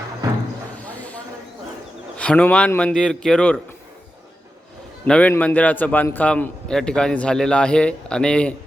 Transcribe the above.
हनुमान मंदिर केरूर नवीन मंदिराचं बांधकाम या ठिकाणी झालेलं आहे आणि.